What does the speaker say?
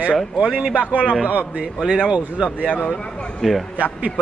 Side? All in the back, all up there. All in the houses up there and all. Yeah. There are people.